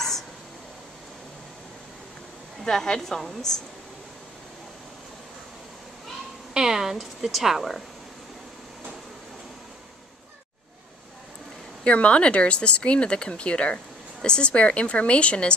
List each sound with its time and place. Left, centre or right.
2.6 s a woman's voice: centre
6.5 s speech: centre
11.8 s speech: left